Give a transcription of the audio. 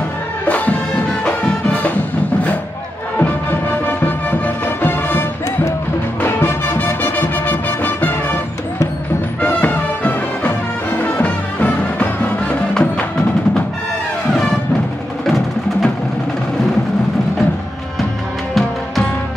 (no speech)